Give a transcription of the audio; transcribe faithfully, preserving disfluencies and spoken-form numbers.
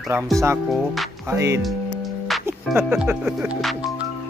From Sako, Ail.